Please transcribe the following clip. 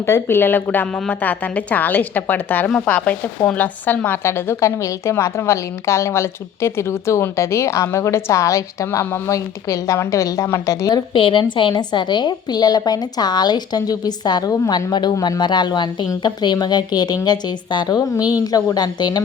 ఉంటుంది. పిల్లలకు కూడా అమ్మమ్మ తాత అంటే చాలా ఇష్టపడతారు. మా పాప అయితే ఫోన్లో అస్సలు మాట్లాడదు, కానీ వెళ్తే మాత్రం వాళ్ళ వెనకాలనే వాళ్ళ చుట్టే తిరుగుతూ ఉంటుంది. ఆమె కూడా చాలా ఇష్టం. అమ్మమ్మ ఇంటికి వెళ్దామంటే వెళ్దామంటది. ఎవరు పేరెంట్స్ అయినా సరే పిల్లల పైన చాలా ఇష్టం చూపిస్తారు. మన్మడు మన్మరాలు అంటే ఇంకా ప్రేమగా కేరింగ్గా చేస్తారు. మీ ఇంట్లో కూడా అంతేనా?